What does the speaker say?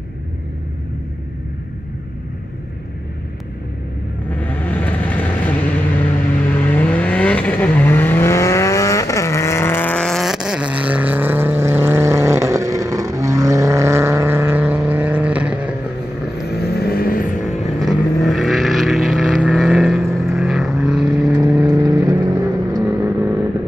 (no speech)